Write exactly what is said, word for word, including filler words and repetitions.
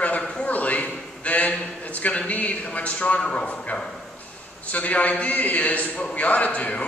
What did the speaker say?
Rather poorly, then it's gonna need a much stronger role for government. So the idea is what we ought to do.